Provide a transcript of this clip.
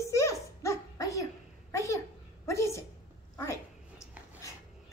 This? Look, right here, right here. What is it? All right.